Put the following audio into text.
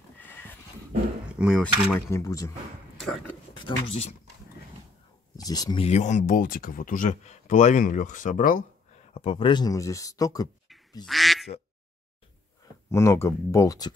Мы его снимать не будем. Так, потому что здесь миллион болтиков. Вот уже половину Леха собрал, а по-прежнему здесь столько пиздеца. Много болтиков.